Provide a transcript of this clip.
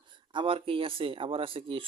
আবার কি আছে? আবার আছে কি?